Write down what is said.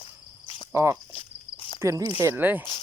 ออก เปลี่ยนพิเศษเลย